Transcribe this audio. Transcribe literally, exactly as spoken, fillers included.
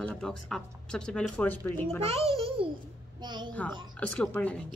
वाला बॉक्स आप सबसे पहले फर्स्ट बिल्डिंग बनाओ। हाँ, उसके ऊपर लगाएंगे।